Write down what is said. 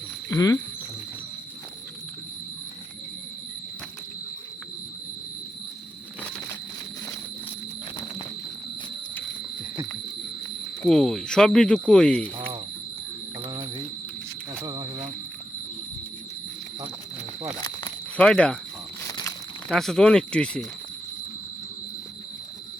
হুম, কই সবই তো কই। হ্যাঁ, ছয়টা। আচ্ছা, তো অনেকটি হয়েছে।